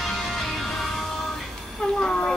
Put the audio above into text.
Hello.